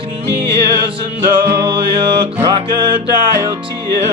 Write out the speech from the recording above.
Mears and all your crocodile tears.